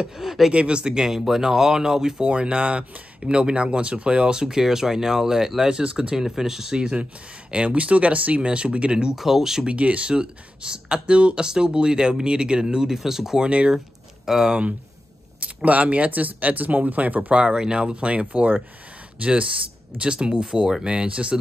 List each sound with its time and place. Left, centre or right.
0.0 s speech: centre
0.5 s speech: right
2.2 s speech: right
7.5 s speech: right
9.1 s speech: centre
9.7 s speech: right
10.1 s speech: right
12.9 s speech: centre
13.4 s speech: right
14.2 s speech: centre
14.5 s speech: right
17.6 s speech: right
20.0 s speech: right
20.9 s speech: right